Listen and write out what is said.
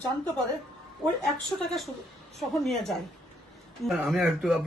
জানতে পারে ওই 100 টাকা সহ নিয়ে যায়। আমি একটু।